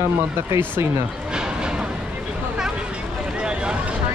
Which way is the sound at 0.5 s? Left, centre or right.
Right.